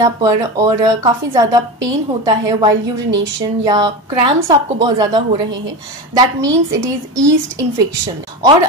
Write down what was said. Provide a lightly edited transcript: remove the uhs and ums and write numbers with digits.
पर और काफ़ी ज़्यादा पेन होता है वाइल यूरिनेशन या क्रैम्प्स आपको बहुत ज़्यादा हो रहे हैं, that means it is yeast infection. और